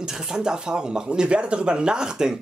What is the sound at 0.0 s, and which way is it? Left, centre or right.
Speech, centre.